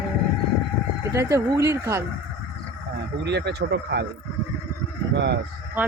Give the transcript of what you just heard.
এটা হচ্ছে হুগলির খাল। হ্যাঁ, হুগলির একটা ছোট খাল। বাস।